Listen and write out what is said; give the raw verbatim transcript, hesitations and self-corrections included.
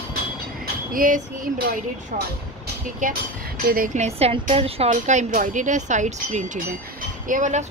ये इसकी embroidered shawl, ठीक है। ये देख लें, सेंटर शॉल का एम्ब्रॉयडर्ड है, साइड्स प्रिंटेड है। ये वाला।